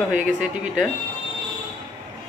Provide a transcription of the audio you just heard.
হয়ে গেছে টিভিটা।